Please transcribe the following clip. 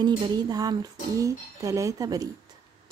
تاني بريد هعمل فوقيه 3 بريد.